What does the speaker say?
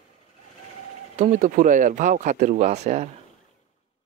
तुमी तो पूरा यार भाव खाते रुआस यार।